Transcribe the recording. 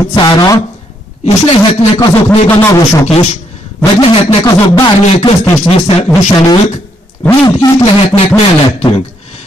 Utcára, és lehetnek azok még a navosok is, vagy lehetnek azok bármilyen köztisztviselők, mind itt lehetnek mellettünk.